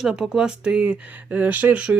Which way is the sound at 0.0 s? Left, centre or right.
Centre.